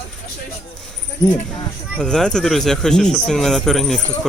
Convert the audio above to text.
Сім. От знаєте, друзі, я хочу, щоб він мене переміг. От.